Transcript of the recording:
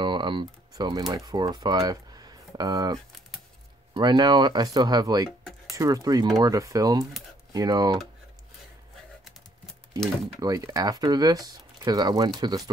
I'm filming like 4 or 5. Right now, I still have like 2 or 3 more to film, you know, like after this, because I went to the store.